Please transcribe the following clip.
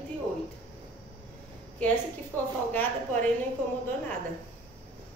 28. Que essa aqui ficou folgada, porém não incomodou nada.